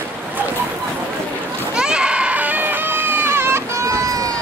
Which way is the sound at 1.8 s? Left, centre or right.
Centre.